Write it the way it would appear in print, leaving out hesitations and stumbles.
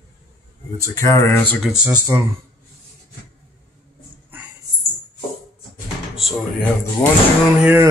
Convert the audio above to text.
It's a Carrier, it's a good system. So you have the laundry room here.